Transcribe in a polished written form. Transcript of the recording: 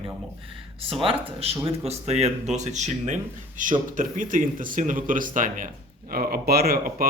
Ньому. Сварт швидко стає досить щільним, щоб терпіти інтенсивне використання.